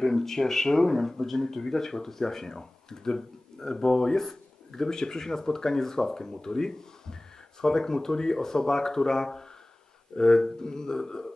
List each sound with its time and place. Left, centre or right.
0.0 s speech: centre